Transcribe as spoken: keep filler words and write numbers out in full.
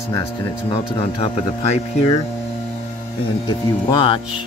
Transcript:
Nest, and it's melted on top of the pipe here. And if you watch,